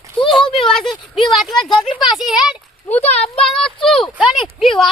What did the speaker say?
તું હું બીવાતી બીવાતી હોય જતી પાછી હેડ. હું તો આવવાનો જ છું. તને બીવા.